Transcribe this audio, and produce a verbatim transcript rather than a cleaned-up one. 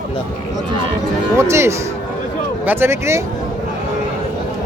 পঁচিশ। বেচা বিক্রি?